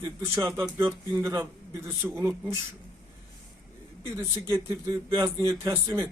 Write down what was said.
Dışarıda 4000 lira birisi unutmuş. Birisi getirdi, vezneye teslim etti.